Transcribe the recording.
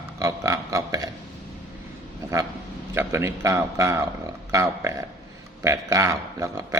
99 98 นะครับ จับตัวนี้ 99 แล้ว 98 89 แล้วก็